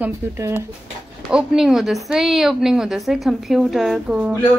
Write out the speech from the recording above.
Computer opening हुँदैछ, opening हुँदैछ कम्प्युटरको।